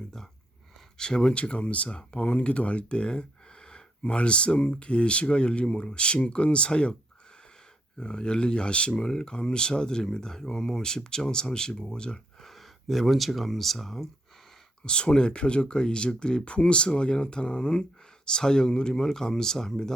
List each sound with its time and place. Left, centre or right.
0.9 s speech: centre
7.9 s speech: centre
12.5 s speech: centre
14.8 s speech: centre